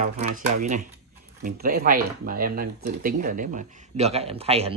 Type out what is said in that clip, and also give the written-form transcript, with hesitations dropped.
Hai cell như này mình dễ thay, mà em đang dự tính là nếu mà được ấy, em thay hẳn.